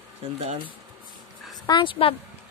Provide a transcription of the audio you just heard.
100. SpongeBob.